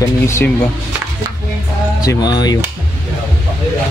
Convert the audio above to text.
Mechanism ba? Kasi maayo.